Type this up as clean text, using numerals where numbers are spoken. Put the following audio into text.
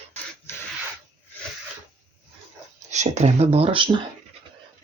Ще треба борошна.